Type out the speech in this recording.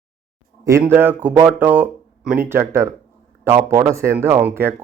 இந்த Kubota mini tractor டாப்போடு சேர்ந்து அவங்க.